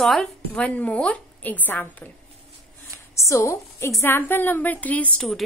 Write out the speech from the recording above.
Solve one more example. So example number 3 student.